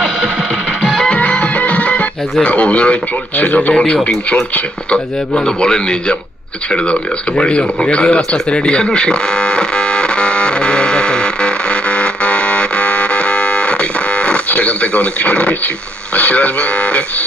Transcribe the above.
এই যে অভিনয় চলছে, এই যে রেডিও। যতক্ষণ শুটিং চলছে এই যে তখন তো বলেননি যে আমাকে ছেড়ে দাও, আমি আজকে বাড়ি যাবো, আমার রেডিও রেডিও কাজ আছে। বাজতাছে, রেডিও। এই যে দেখেন। সেখান থেকে অনেক কিছু নিয়েছি। আর সিরাজ ভাই।